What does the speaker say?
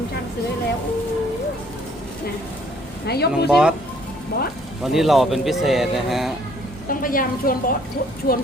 ช่างซื้อให้แล้วนะไหนยก น้อง ดูสิ บอส บอส วันนี้หล่อเป็นพิเศษนะฮะ ต้องพยายามชวนบอสชวน